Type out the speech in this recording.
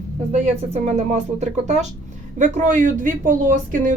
Здається, це в мене масло трикотаж. Викроюю дві полоски.